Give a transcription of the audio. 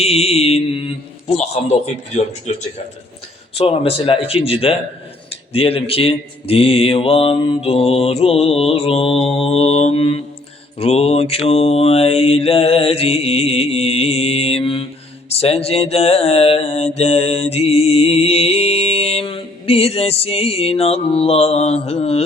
Bu makamda okuyup gidiyormuş dört rekatı. Sonra mesela ikincide diyelim ki divan dururum, rükû eylerim, secde ederim, birsin Allah'ım.